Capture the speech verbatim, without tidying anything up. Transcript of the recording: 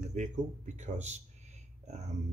The vehicle because um,